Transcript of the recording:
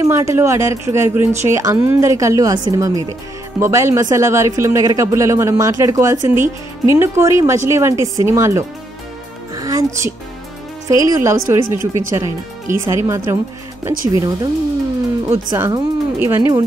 మాటలు ఆ డైరెక్టర్ గారి గురించే, అందరి కళ్ళు ఆ సినిమా మీదే. మొబైల్ మసాలా వారి ఫిల్మ్ నగర్ కబుర్లలో మనం మాట్లాడుకోవాల్సింది నిన్ను కోరి, మజిలీ వంటి సినిమాల్లో మంచి ఫెయిల్యూర్ లవ్ స్టోరీస్ని చూపించారు ఆయన. ఈసారి మాత్రం మంచి వినోదం, ఉత్సాహం ఇవన్నీ.